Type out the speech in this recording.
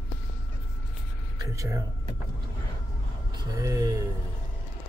펼쳐요. 오케이.